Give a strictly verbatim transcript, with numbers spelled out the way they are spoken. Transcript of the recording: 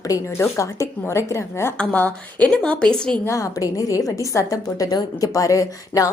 அப்படின்னதும் கார்த்திக் முறைக்கிறாங்க. அம்மா என்னம்மா பேசுறீங்க அப்படின்னு ரேவதி சத்தம் போட்டதும், இங்க பாரு, நான்.